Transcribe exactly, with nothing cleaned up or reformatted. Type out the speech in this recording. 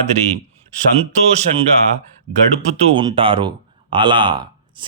మాదిరి సంతోషంగా గడుపుతూ ఉంటారు. అలా.